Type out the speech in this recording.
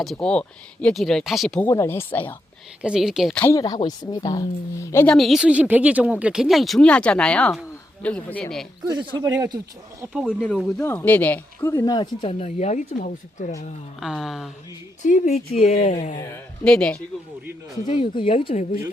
가지고 여기를 다시 복원을 했어요. 그래서 이렇게 관리를 하고 있습니다. 왜냐하면 이순신 백의종군길 굉장히 중요하잖아요. 여기 보세요. 네네. 그래서 출발해가지고 쭉 보고 내려오거든. 네네. 거기 나 진짜 나 이야기 좀 하고 싶더라. 아, 집에 있지. 네네. 선생님 그 이야기 좀 해보시죠.